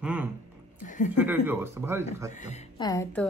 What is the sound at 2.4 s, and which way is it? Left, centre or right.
Speech, centre.